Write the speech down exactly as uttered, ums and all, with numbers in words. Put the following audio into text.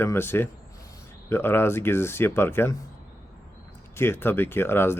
Ve arazi gezisi yaparken ki tabii ki arazi.